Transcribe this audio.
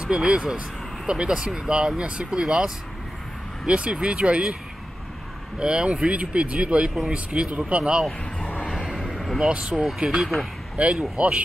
Belezas, também da linha 5 Lilás. E esse vídeo aí é um vídeo pedido aí por um inscrito do canal, o nosso querido Hélio Rocha.